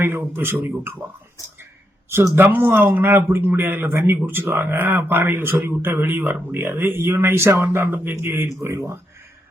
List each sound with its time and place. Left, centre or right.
0.0 s a man's voice: right
2.3 s a man's voice: right
8.6 s speech: right